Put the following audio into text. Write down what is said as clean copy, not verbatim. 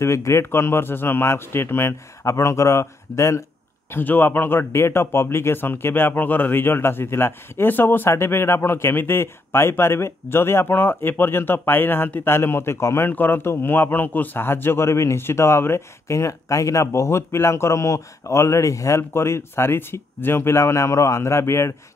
Grade conversion mark statement ଆପଣଙ୍କର, ଦେନ୍ ଯେଉଁ ଆପଣଙ୍କର date of publication, କେବେ ଆପଣଙ୍କର ରିଜଲ୍ଟ ଆସିଥିଲା, ଏସବୁ ସାର୍ଟିଫିକେଟ୍ ଆପଣ କେମିତି ପାଇପାରିବେ? ଯଦି ଆପଣ ଏପର୍ଯ୍ୟନ୍ତ ପାଇନାହାନ୍ତି, ତାହେଲେ ମୋତେ କମେଣ୍ଟ କରନ୍ତୁ, ମୁଁ ଆପଣଙ୍କୁ ସାହାଯ୍ୟ କରିବି ନିଶ୍ଚିତ ଭାବରେ। କାହିଁକିନା ବହୁତ ପିଲାଙ୍କର ମୁଁ ଅଲରେଡ଼ି ହେଲ୍ପ କରି ସାରିଛି, ଯେଉଁ ପିଲାମାନେ ଆମର ଆନ୍ଧ୍ରା ବିଏଡ଼୍।